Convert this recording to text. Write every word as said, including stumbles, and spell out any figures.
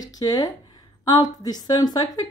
Sirke, altı diş sarımsak ve